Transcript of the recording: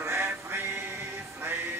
Every